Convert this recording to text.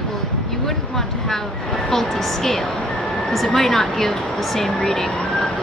You wouldn't want to have a faulty scale because it might not give the same reading of the